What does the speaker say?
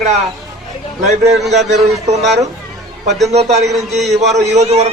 ఇక్కడ లైబ్రరీయన్ గారు నిర్వహిస్తున్నారు. 18వ తారీఖు నుంచి ఈ రోజు వరకు.